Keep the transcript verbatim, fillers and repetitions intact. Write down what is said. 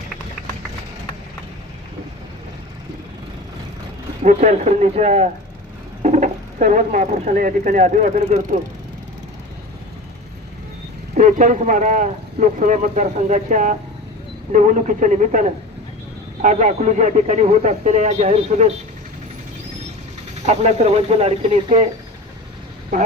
विचारसरणीच्या सर्वच महापुरुषांना या ठिकाणी अभिवादन करतो. त्रेचाळीस माढा लोकसभा मतदारसंघाच्या निवडणुकीच्या निमित्तानं आज अकलूज या ठिकाणी होत असलेल्या या जाहीर सभेत आपल्या सर्वांचे लाडके नेते.